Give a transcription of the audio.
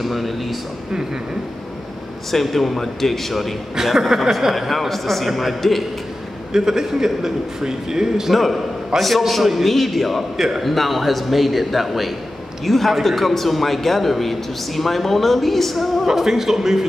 Mona Lisa. Mm-hmm. Same thing with my dick, shorty. You have to come to my house to see my dick. Yeah, but they can get a little preview. It's No, like, social media now has made it that way. You have to come to my gallery to see my Mona Lisa. But things got moving.